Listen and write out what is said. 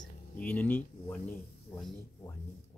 Ibintu ni wane wane wane.